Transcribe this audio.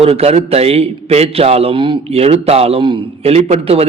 ஒரு கருத்தை பேச்சாலும் எழுத்தாலும் வெளிப்படுத்துவதே.